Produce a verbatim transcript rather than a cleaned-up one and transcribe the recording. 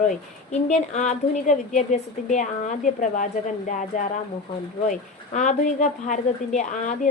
Roy. Indian ആധുനിക വിദ്യാഭ്യാസത്തിന്റെ ആദ്യ പ്രവാചകൻ രാജാറാം മോഹൻ റോയ്. ആധുനിക ഭാരതത്തിന്റെ ആദ്യ